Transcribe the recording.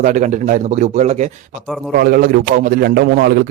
കണ്ടിട്ടുണ്ടായിരുന്നു. ഇപ്പോൾ ഗ്രൂപ്പുകളിലൊക്കെ 100-600 ആളുകളുടെ ഗ്രൂപ്പാകും, അതിൽ രണ്ടോ മൂന്നോ ആളുകൾക്ക്.